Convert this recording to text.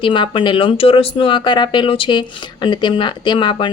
આપણને લંબચોરસનો આકાર આપેલો છે અને તેમાં આપણને.